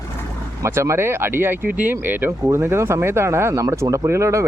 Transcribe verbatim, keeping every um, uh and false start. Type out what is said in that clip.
മച്ചന്മാരെ, അടി ആക്ടിവിറ്റിയും ഏറ്റവും കൂടുതൽ നിൽക്കുന്ന സമയത്താണ് നമ്മുടെ ചൂണ്ടപ്പുലികളുടെ.